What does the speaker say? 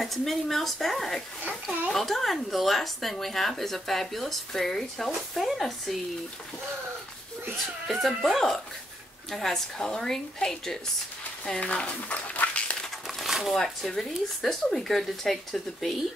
It's a Minnie Mouse bag. Okay. All done. The last thing we have is a fabulous fairy tale fantasy. It's a book. It has coloring pages and little activities. This will be good to take to the beach.